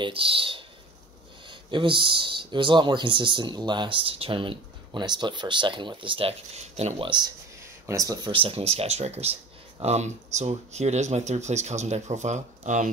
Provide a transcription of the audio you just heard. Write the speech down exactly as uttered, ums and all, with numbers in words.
It, it was it was a lot more consistent last tournament when I split first second with this deck than it was when I split first second with Sky Strikers. Um, so here it is, my third place Kozmo deck profile. Um,